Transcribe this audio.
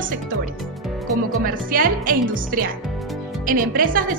Sectores, como comercial e industrial, en empresas de